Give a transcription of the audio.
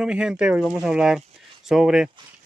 Mi gente, hoy vamos a hablar sobre